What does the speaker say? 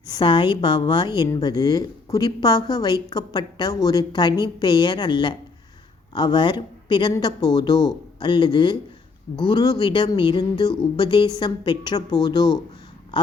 சாய்பாபா என்பது குறிப்பாக வைக்கப்பட்ட ஒரு தனிப்பெயர் அல்ல. அவர் பிறந்தபோதோ அல்லது குருவிடமிருந்து உபதேசம் பெற்றபோதோ.